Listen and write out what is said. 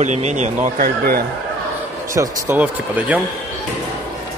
Более-менее, но как бы сейчас к столовке подойдем.